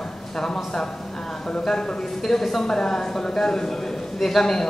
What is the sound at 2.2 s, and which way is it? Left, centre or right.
A woman's voice, centre.